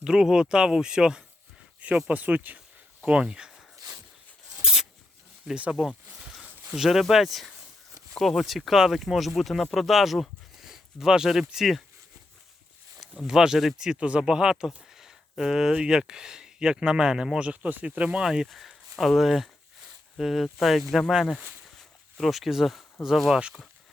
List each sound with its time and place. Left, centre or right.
0.0 s speech: centre
2.0 s speech: right
3.8 s a sound: right
4.6 s zipper: centre
6.7 s speech: centre
13.0 s speech: centre
18.3 s speech: centre
21.8 s a sound: centre
23.0 s speech: centre